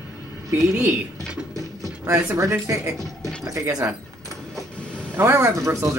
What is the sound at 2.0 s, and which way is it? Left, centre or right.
Speech, right.